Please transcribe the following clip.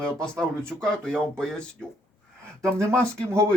Я поставлю цю карту, я вам поясню. Там нема з ким говорити.